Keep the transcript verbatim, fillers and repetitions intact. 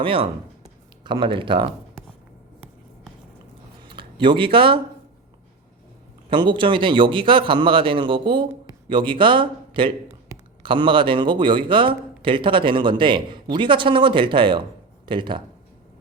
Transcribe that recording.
하면 감마 델타, 여기가 변곡점이 된 여기가 감마가 되는 거고 여기가 델 감마가 되는 거고 여기가 델타가 되는 건데 우리가 찾는 건 델타예요. 델타.